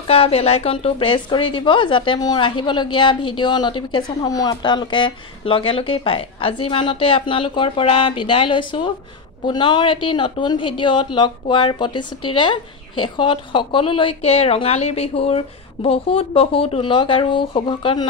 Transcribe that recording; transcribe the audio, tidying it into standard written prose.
থকা bell আইকনটো press কৰি দিব, যাতে মোৰ আহিবলগীয়া ভিডিঅ' ন'টিফিকেশ্যনসমূহ আপোনালোকে লগে লগেই পায়। আজি ইমানতে আপোনালোকৰ পৰা বিদায় লৈছোঁ। পুনৰ এটি নতুন ভিডিঅ'ত লগ পোৱাৰ প্ৰতিশ্ৰুতিৰে শেষত সকলোলৈকে ৰঙালী বিহুৰ বহুত বহুত ওলগ আৰু শুভকামনা।